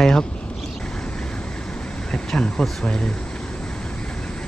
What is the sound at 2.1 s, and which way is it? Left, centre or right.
Speech, left.